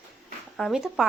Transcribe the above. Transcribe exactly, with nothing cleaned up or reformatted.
আমি তো।